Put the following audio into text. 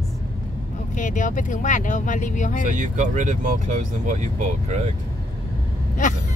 โอเค เดี๋ยวไปถึงบ้านเดี๋ยวมารีวิวให้ So you've got rid of more clothes than what you bought, correct?